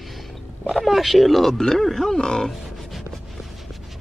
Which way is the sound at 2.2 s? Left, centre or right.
Left.